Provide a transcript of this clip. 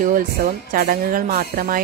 ഉത്സവം ചടങ്ങുകൾ മാത്രമായി.